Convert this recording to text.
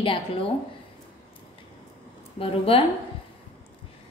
દાખલો, બરોબર.